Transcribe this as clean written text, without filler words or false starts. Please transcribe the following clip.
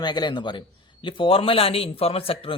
മേഖല എന്ന് പറയും. ഇതിൽ formal and informal sector.